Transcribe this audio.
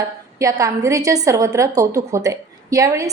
या कामगिरीचे सर्वत्र कौतुक होते. यावेळी.